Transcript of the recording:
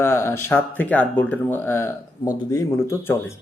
7 থেকে 8 ভোল্টের মধ্য দিয়ে মূলত চলে।